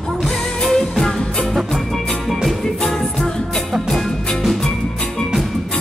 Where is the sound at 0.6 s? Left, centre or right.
Centre.